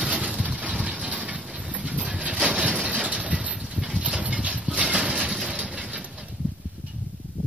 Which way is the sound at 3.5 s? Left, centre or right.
Right.